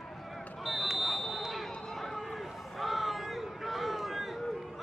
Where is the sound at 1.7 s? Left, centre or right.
Centre.